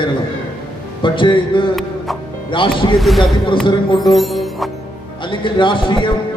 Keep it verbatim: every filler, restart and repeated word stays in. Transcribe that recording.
കേരളം. പക്ഷേ ഇന്ന് രാഷ്ട്രീയത്തിന്റെ അതിപ്രസരം കൊണ്ടോ അല്ലെങ്കിൽ രാഷ്ട്രീയം.